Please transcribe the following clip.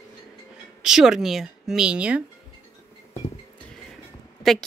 Чорні міні. Такі.